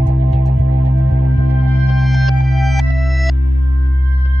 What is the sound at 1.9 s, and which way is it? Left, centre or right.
Music, centre.